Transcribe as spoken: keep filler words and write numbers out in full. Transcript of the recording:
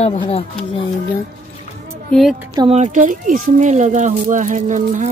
भरा हो जाएगा। एक टमाटर इसमें लगा हुआ है नन्हा।